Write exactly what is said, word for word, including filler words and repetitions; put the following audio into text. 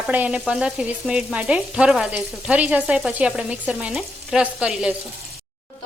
આપણે એને પંદરથી વીસ મિનિટ માટે ઠરવા દેશું. ઠરી જશે પછી આપણે મિક્સરમાં એને ક્રશ કરી લેશું.